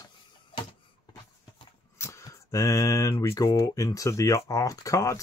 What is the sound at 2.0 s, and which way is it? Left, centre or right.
Speech, left.